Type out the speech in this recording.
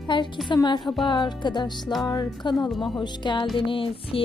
Herkese merhaba arkadaşlar. Kanalıma hoş geldiniz.